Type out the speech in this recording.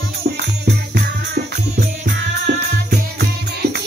(no speech)